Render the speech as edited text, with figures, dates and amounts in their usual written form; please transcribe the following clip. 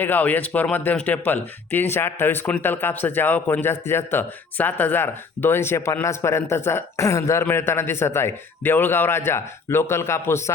गाव H4 मध्यम staple 328 quintal कापसाची आवक होऊन जास्तीत जास्त 7250पर्यंतचा दर मिळताना दिसत आहे. देऊळगाव राजा लोकल कापूस.